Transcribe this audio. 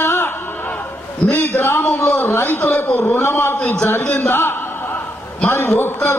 మీ గ్రామంలో రైతులకు రుణమాఫీ జరిగిందా? మరి ఒక్క